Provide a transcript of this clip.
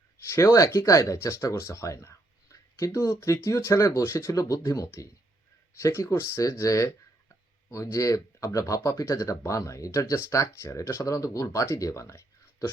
সেও একই কায়দায় চেষ্টা করছে, হয় না। কিন্তু তৃতীয় ছেলের বসে ছিল বুদ্ধিমতী। সে কি করছে যে ওই যে আমরা ভাপা পিঠা যেটা বানাই, এটার যে স্ট্রাকচার, এটা সাধারণত গোল বাটি দিয়ে বানাই। তো।